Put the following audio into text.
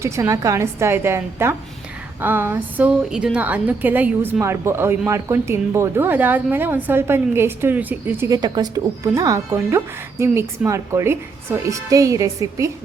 ಚೆನ್ನಾಗಿ ಕಾಣಿಸ್ತಾ ಇದೆ ಅಂತ. ಸೊ ಇದನ್ನು ಅನ್ನಕ್ಕೆಲ್ಲ ಯೂಸ್ ಮಾಡ್ಕೊಂಡು ತಿನ್ಬೋದು. ಅದಾದಮೇಲೆ ಒಂದು ಸ್ವಲ್ಪ ನಿಮಗೆ ಎಷ್ಟು ರುಚಿಗೆ ತಕ್ಕಷ್ಟು ಉಪ್ಪನ್ನ ಹಾಕ್ಕೊಂಡು ನೀವು ಮಿಕ್ಸ್ ಮಾಡ್ಕೊಳ್ಳಿ. ಸೊ ಇಷ್ಟೇ ಈ ರೆಸಿಪಿ.